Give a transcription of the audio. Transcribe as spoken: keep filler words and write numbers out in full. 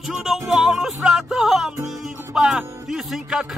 To the one who's not the. Disinka.